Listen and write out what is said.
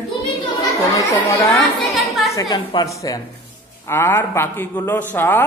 তুমি তোমরা second person, আর বাকিগুলো সব।